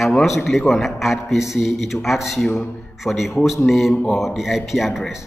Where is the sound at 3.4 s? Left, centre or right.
Centre.